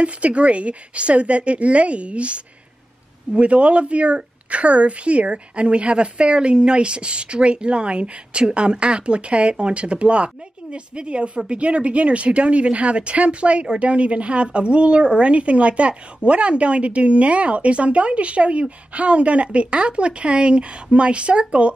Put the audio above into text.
Nth degree so that it lays with all of your curve here, and we have a fairly nice straight line to applique onto the block. Making this video for beginners who don't even have a template or don't even have a ruler or anything like that. What I'm going to do now is I'm going to show you how I'm going to be appliquing my circle.